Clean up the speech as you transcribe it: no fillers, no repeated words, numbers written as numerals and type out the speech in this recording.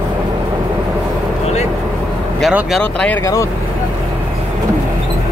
Garut, Garut, terakhir Garut.